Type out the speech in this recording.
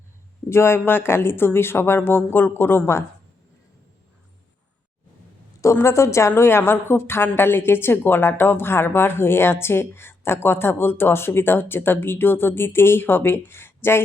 জয় মা কালী, তুমি সবার মঙ্গল করো মা। তোমরা তো জানোই আমার খুব ঠান্ডা লেগেছে, গলাটাও ভার ভার হয়ে আছে, তা কথা বলতে অসুবিধা হচ্ছে, তা ভিডিও তো দিতেই হবে। যাই।